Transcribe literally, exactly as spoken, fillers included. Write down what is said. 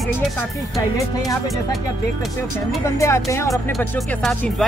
गई है, काफी स्टाइलिश है यहाँ पे, जैसा कि आप देख सकते हो। फैमिली बंदे आते हैं और अपने बच्चों के साथ इंजॉय।